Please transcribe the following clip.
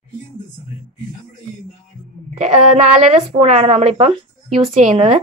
4.5 സ്പൂണാണ് നമ്മളിപ്പം യൂസ് ചെയ്യുന്നത്.